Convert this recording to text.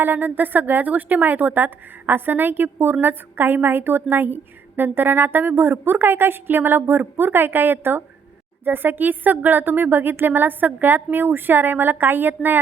आल्यानंतर सगळ्याच गोष्टी माहीत होतात, असं नाही की पूर्णच काही माहीत होत नाही नंतर. आणि आता मी भरपूर काय काय शिकले, मला भरपूर काय काय येतं. जसं की सगळं तुम्ही बघितले, मला सगळ्यात मी हुशार आहे, मला काही येत नाही.